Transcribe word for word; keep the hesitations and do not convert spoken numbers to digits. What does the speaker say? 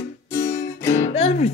Everything.